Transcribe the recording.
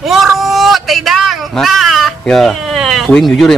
Ngurut Idang. Mak. Nah. Ya. Uing jujur ya.